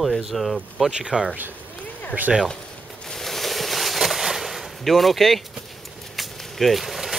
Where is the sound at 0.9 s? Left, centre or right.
Centre.